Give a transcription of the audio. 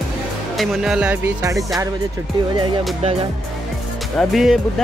Time होने वाला है अभी 4:30 बजे छुट्टी हो जाएगा बुड्ढा का। अभी बुड्ढा।